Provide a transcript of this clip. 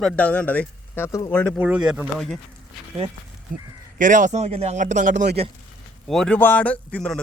Spread ആകുന്നുണ്ട്. അതേ അതിനകത്ത് ഓൾറെഡി പുഴു കയറിയിട്ടുണ്ട്. നോക്കി കയറിയ അവസ്ഥ നോക്കിയല്ലേ, അങ്ങോട്ടും അങ്ങോട്ടും നോക്കിയേ, ഒരുപാട് തിന്നിട്ടുണ്ട്.